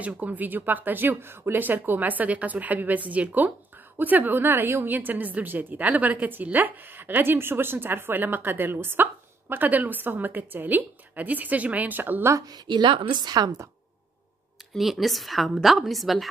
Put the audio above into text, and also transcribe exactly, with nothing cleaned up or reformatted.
عجبكم الفيديو بارطاجيوه ولا شاركوه مع الصديقات والحبيبات ديالكم، وتابعونا راه يوميا تنزلوا الجديد. على بركة الله غادي نمشيو باش نتعرفوا على مقادير الوصفة. مقادير الوصفة هما كالتالي. غادي تحتاجي معايا ان شاء الله إلى نص حامضه، يعني نصف حامضه. بالنسبة.